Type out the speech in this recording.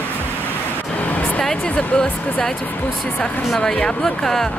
Кстати, забыла сказать о вкусе сахарного яблока.